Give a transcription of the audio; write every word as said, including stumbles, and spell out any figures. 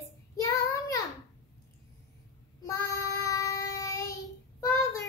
Yum yum. My father.